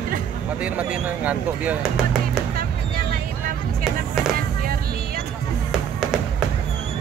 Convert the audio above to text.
Matiin, matiin, ngantuk dia. Mau tidur tapi nyalain lampu, kenapa biar lihat.